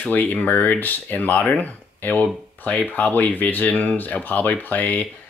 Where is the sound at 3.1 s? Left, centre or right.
Left.